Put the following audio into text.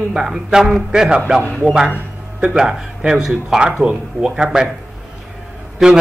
Bản trong cái hợp đồng mua bán, tức là theo sự thỏa thuận của các bên. Trường